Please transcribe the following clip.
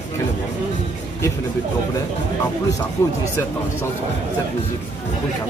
Kɛnɛ kɔnɔ, e fana bɛ dɔ fɛnɛ en plus à cause de cette chanson, cette musique, pour que.